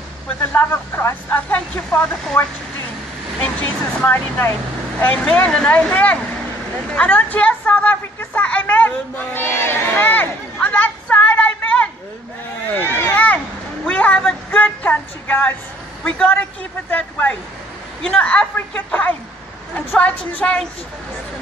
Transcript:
With the love of Christ. I thank you, Father, for what you're doing. In Jesus' mighty name. Amen and amen. I don't hear South Africa say amen. Amen. Amen. On that side, amen. Amen. Amen. We have a good country, guys. We got to keep it that way. You know, Africa came and tried to change.